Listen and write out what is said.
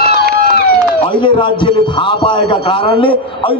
अहिले राज्यले थाहा पाएका कारणले अहिले।